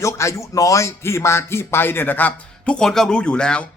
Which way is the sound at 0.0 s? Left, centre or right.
Left.